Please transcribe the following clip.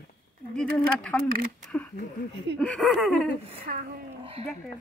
দিদুন না ঠাম্মি। দেখ।